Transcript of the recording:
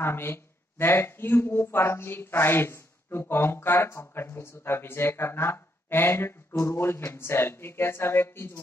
में, that he who firmly tries to conquer, conquer means होता विजय करना, and to rule himself, एक ऐसा व्यक्ति जो।